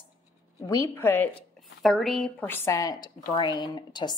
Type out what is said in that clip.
We put 30% grain to